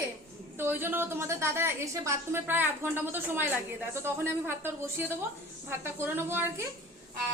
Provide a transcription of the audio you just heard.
তো ওই জন্য তোমাদের দাদা এসে বাথরুমে প্রায় আধ ঘন্টা মতো সময় লাগিয়ে দেয়। তো তখনই আমি ভাতটা বসিয়ে দেবো, ভাতটা করে নেবো আর কি।